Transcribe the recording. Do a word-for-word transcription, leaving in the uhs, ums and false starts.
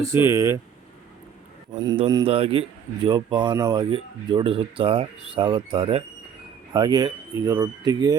ಒಂದೊಂದಾಗಿ ಜೋಪಾನವಾಗಿ ಜೋಡಿಸುತ್ತಾ ಸಾಗುತ್ತಾರೆ. ಹಾಗೆ ಇದರೊಟ್ಟಿಗೆ.